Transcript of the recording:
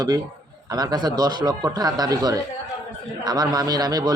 আমার কাছে 10 লক্ষ টাকা দাবি করে। আমার মামির আমি বলি।